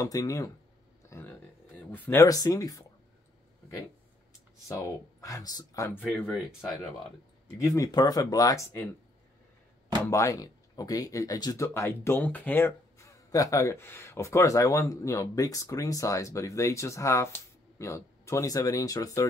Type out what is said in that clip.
Something new and we've never seen before. Okay, so I'm very, very excited about it. You give me PerfectBlacks and I'm buying it. Okay, I don't care. Of course, I want, you know, big screen size, but if they just have, you know, 27 inch or 30